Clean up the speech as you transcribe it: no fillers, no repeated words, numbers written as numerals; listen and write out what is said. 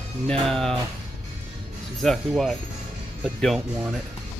No, that's exactly why I don't want it.